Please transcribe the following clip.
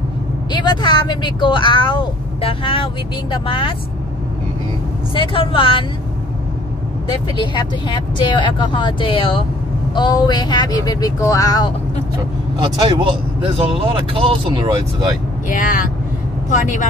Every time when we go out the house, we bring the mask. Second one, definitely have to have gel, alcohol gel. Always have it when we go out. So, I'll tell you what, there's a lot of cars on the road today. Yeah. พอนี่ว่า